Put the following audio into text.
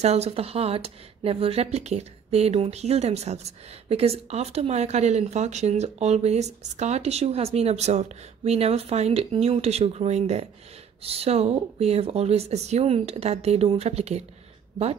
Cells of the heart never replicate. They don't heal themselves, because after myocardial infarctions, always scar tissue has been observed. We never find new tissue growing there. So we have always assumed that they don't replicate. But